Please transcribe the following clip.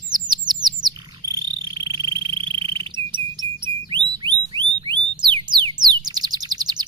(no speech)